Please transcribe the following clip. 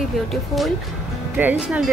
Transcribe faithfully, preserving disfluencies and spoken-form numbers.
Beautiful traditional.